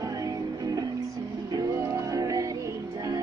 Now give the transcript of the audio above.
But you already died.